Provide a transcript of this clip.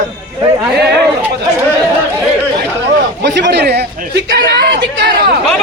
ಮಸಿ ಬಡೀರಿ. ಧಿಕ್ಕಾರ, ಧಿಕ್ಕಾರ.